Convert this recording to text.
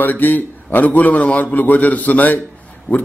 వారికి అనుకూలమైన మార్పులు గోచరిస్తున్నాయి.